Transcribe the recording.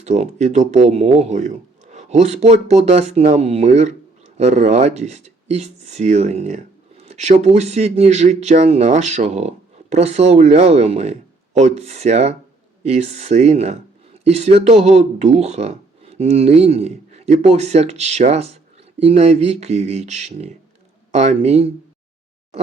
І допомогою Господь подасть нам мир, радість і зцілення, щоб усі дні життя нашого прославляли ми Отця і Сина, і Святого Духа нині і повсякчас, і навіки вічні. Амінь.